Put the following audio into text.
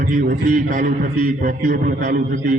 પછી ઓપી ચાલુ થતી, ચોકીઓ પણ ચાલુ થતી.